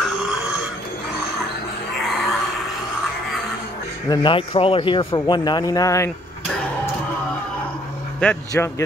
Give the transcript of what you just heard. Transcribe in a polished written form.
And the Nightcrawler here for $199. That jump